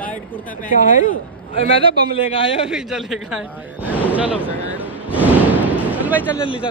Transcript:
क्या है? मैं तो बम लेकर आया, फिर चलेगा। चलो चल भाई चल जल्दी चल।